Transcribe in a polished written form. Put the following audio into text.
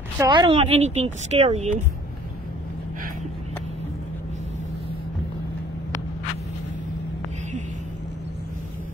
So I don't want anything to scare you.